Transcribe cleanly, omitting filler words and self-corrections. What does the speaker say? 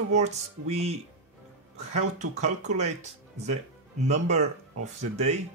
Words, we have to calculate the number of the day.